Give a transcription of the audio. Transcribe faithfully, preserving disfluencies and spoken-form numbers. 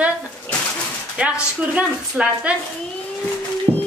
Yaxshi ko'rgan xislati.